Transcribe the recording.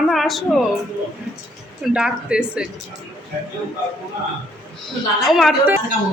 না, আসো, ডাকতেছে। ও মারতে।